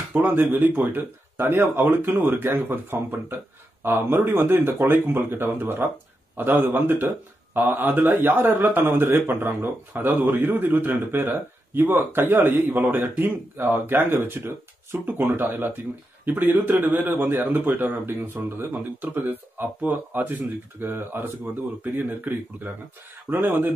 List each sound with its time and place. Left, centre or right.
0.1 s a man's voice: right